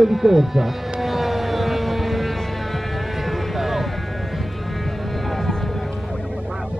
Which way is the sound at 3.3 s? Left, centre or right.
Centre.